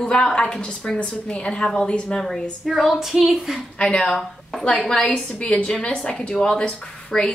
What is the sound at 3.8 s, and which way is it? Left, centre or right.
Speech, left.